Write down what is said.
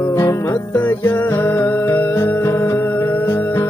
Más allá.